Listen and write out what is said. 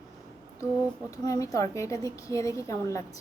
তো প্রথমে আমি তরকারিটা দিয়ে খেয়ে দেখি কেমন লাগছে।